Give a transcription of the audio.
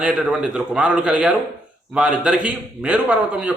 అనేటటువంటి ఇద్దరు కుమారులు కలిగారు. వారిద్దరికీ మేరు పర్వతం యొక్క